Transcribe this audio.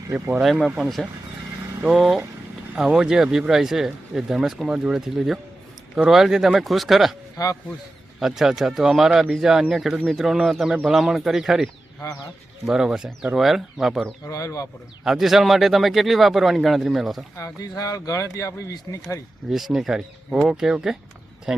એ પહોળાઈમાં પણ છે. તો આવો જે અભિપ્રાય છે એ ધર્મેશ કુમાર જોડેથી લીધો. તો રોયલથી તમે ખુશ ખરા? હા, ખુશ. અચ્છા, તો અમારા બીજા અન્ય ખેડૂત મિત્રોનો તમે ભલામણ કરી ખરી? હા. બરોબર છે, કે રોયલ વાપરો. રોયલ વાપરો. આવતી સાલ માટે તમે કેટલી વાપરવાની ગણતરી મેળવો છો? આવતી સાલ ગણતરી આપણી 20ની ખરી. 20ની ખરી. Okay.